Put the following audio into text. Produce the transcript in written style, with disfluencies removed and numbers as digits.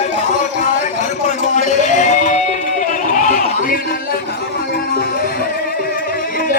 காவக்கார கருப்பன் மாடு. தாய் நல்ல தலைமகனா. இந்த.